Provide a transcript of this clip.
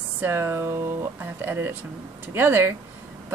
So I have to edit it together.